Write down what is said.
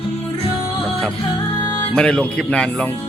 นะครับ ไม่ได้ลงคลิปนานลอง